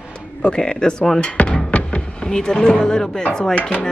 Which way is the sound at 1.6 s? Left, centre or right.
Left.